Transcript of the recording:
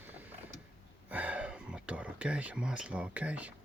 Мотор окей, масло окей.